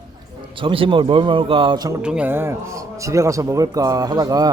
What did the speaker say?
점심을 뭘 먹을까 생각 중에 집에 가서 먹을까 하다가.